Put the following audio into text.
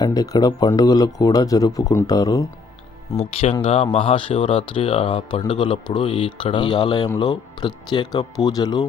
And ఇక్కడ పండుగలు కూడా జరుపుకుంటారు. ముఖ్యంగా మహాశివరాత్రి పండుగలప్పుడు ఇక్కడ ఈ ఆలయంలో ప్రత్యేక పూజలు.